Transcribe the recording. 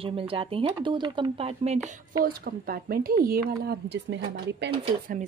मिल जाती हैं दो दो compartment. First compartment है ये वाला, जिसमें हमारी पेंसिल्स हमें।